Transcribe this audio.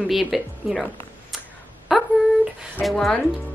Be a bit, you know, awkward. One.